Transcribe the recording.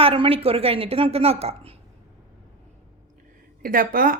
6 മണിക്കൂർ കഴിഞ്ഞിട്ട് നമുക്ക് നോക്കാം. ഇതപ്പോൾ